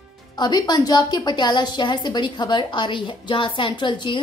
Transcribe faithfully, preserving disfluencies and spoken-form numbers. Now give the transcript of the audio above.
अभी पंजाब के पटियाला शहर से बड़ी खबर आ रही है, जहां सेंट्रल जेल।